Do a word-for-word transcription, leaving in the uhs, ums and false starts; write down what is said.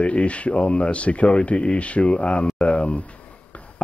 The issue on the security issue and um,